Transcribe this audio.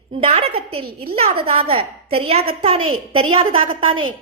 நாடகத்தில் இல்லாததாக தெரியாததாகத்தானே.